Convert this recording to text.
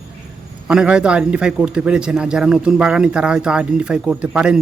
অনেক হয়তো আইডেন্টিফাই করতে পেরেছেন, আর যারা নতুন বাগানি তারা হয়তো আইডেন্টিফাই করতে পারেন।